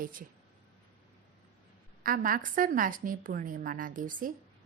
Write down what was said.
છે. આ માગસર માસની પૂર્ણિમાના દિવસે.